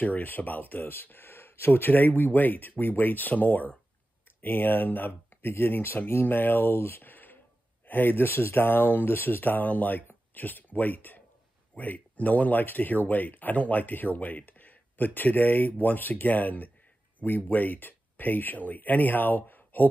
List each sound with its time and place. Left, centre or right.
0.0 s speech: left